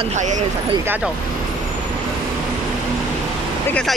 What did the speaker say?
題嘅，其實佢而家做，你其實。